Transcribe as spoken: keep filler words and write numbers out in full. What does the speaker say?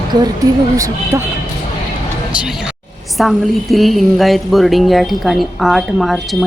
गर्दी बघू शकता. चलो. सांगलीतील लिंगायत बोर्डिंग या ठिकाणी आठ मार्च.